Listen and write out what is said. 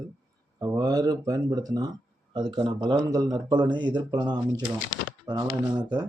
அவ்வாறு பயன்படுத்தினா அதுக்கான பலன்கள் நற்பலனே எதிர்பலனாக அமைஞ்சிடும். அதனால் என்னன்னாக்கா.